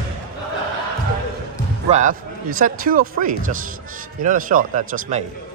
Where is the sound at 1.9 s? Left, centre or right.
Right.